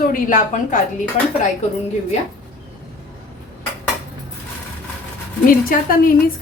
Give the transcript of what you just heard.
जोडीला आपण कारली पण फ्राय करून घेऊया. मिरच्या तर नेहमीच.